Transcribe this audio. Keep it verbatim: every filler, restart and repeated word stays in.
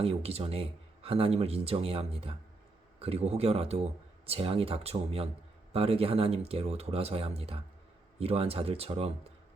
오기 전에 하나님을 인정해야 합니다. 그리고 혹여라도 재앙이 닥쳐오면 빠르게 하나님께로 돌아서야 합니다. 이러한 자들처럼.